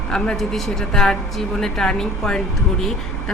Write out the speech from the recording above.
আমরা যদি সেটা তার জীবনে টার্নিং পয়েন্ট ধরি।